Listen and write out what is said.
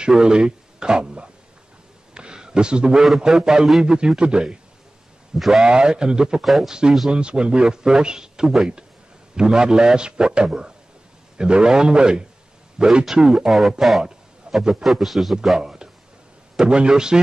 Surely come. This is the word of hope I leave with you today. Dry and difficult seasons when we are forced to wait do not last forever. In their own way, they too are a part of the purposes of God. But when your